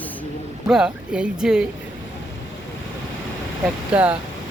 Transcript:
আমরা এই যে একটা